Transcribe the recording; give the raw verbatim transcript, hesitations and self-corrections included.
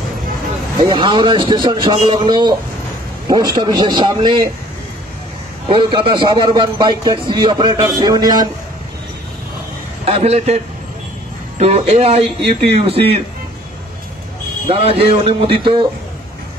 এই হাওড়া স্টেশন সংলগ্ন পোস্ট অফিসের সামনে Kolkata Suburban Bike Taxi Operators Union affiliated to A I U T U সির দ্বারা যে অনুমোদিত।